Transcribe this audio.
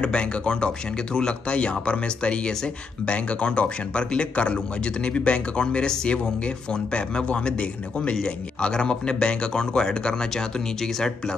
Bank account option के through लगता है। यहाँ पर मैं इस तरीके से bank account option पर क्लिक कर लूंगा। जितने भी बैंक अकाउंट मेरे सेव होंगे फोनपे ऐप में वो हमें देखने को मिल जाएंगे। अगर हम अपने बैंक अकाउंट को ऐड करना चाहें तो नीचे की साइड प्लस।